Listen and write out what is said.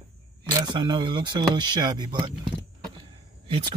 Yes, I know it looks a little shabby, but it's